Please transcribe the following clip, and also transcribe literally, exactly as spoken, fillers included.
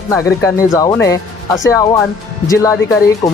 नागरिकांनी जाऊ नये, असे आवाहन जिल्हाधिकारी.